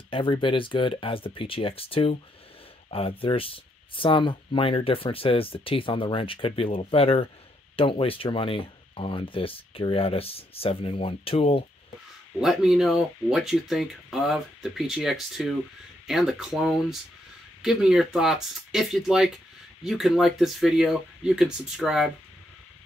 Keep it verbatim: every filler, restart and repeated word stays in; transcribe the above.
Every bit as good as the P G X two. Uh, there's some minor differences. The teeth on the wrench could be a little better. Don't waste your money on this Gariatis seven in one tool. Let me know what you think of the P G X two and the clones. Give me your thoughts. If you'd like, you can like this video, you can subscribe.